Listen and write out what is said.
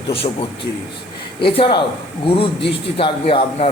1432। এছাড়াও গুরুর দৃষ্টি থাকবে আপনার।